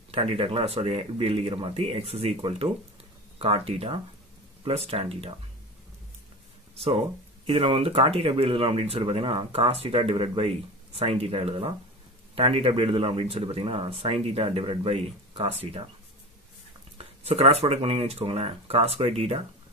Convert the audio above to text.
Tan தீட்டாங்களா? So அதை இப்படி எழுதிக்கிற மாதிரி x is equal to cot theta plus tan theta. So இதில் வந்து காட் தீட்டா எப்படி எழுதலாம் அப்படின்னு சொல்லி பார்த்தீங்கன்னா cos theta divide by sine theta எழுதலாம். Tan theta எப்படி எழுதலாம் அப்படின்னு சொல்லி பார்த்தீங்கன்னா sine theta divide by cos theta. So cross product பண்ணிங்கன்னு வச்சுக்கோங்களேன், cos square theta.